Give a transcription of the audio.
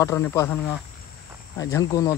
واٽرن جي پاسن کان ۽ جهنگ هوندو آهي.